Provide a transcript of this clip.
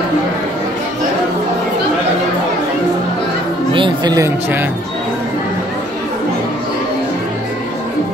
وين في الانشان؟